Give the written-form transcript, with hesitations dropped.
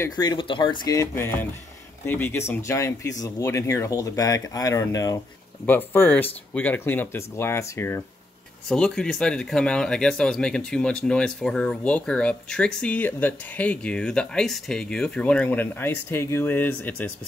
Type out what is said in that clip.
Get creative with the hardscape and maybe get some giant pieces of wood in here to hold it back. I don't know. But first, we got to clean up this glass here. So look who decided to come out. I guess I was making too much noise for her. Woke her up. Trixie the Tegu, the ice Tegu. If you're wondering what an ice Tegu is, it's a